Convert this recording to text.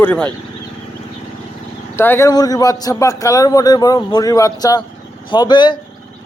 করি ভাই, টাইগার মুরগির বাচ্চা বা কালার বোর্ডের মুরগির বাচ্চা হবে।